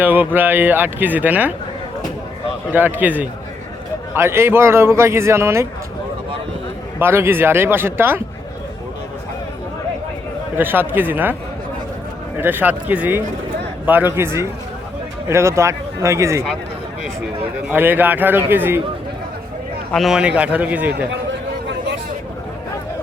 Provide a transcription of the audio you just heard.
হবো প্রায় 8 কেজি, তাই না? এটা 8 কেজি। আর এই বড়টা হবো কয় কেজি আনুমানিক? 12 কেজি। আর এই পাশেরটা এটা 7 কেজি না? এটা 7 কেজি, 12 কেজি। এটা কত? 8-9 কেজি। আর এটা 18 কেজি, আনুমানিক 18 কেজি এটা।